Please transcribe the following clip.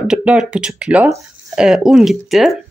4,5 kilo un gitti.